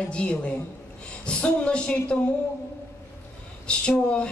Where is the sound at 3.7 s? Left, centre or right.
Centre.